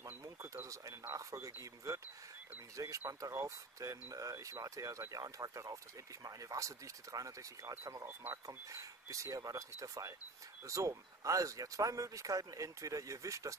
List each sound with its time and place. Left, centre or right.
0.0 s speech: right
7.8 s speech: right